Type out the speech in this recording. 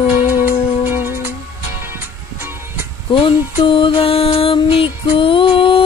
Con toda mi